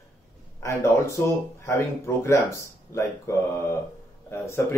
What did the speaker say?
And also having programs like separate.